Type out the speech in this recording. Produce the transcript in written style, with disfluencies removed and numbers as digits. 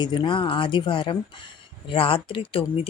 5న ఆదివారం రాత్రి 9.